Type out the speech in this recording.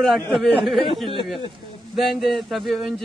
Bıraktı beni vekilim ya. Ben de tabii önce.